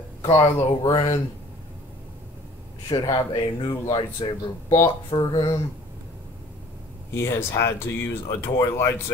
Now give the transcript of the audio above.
Kylo Ren should have a new lightsaber bought for him. He has had to use a toy lightsaber.